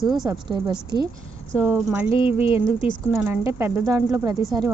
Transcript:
సబ్స్క్రైబర్స్కి. సో మళ్ళీ ఇవి ఎందుకు తీసుకున్నానంటే పెద్ద దాంట్లో ప్రతిసారి.